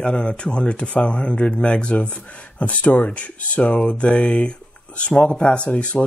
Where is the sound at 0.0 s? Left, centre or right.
Centre.